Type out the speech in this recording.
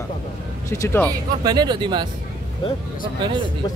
Siji tok. Iki korbane nduk ndi, Mas? Korbane nduk ndi?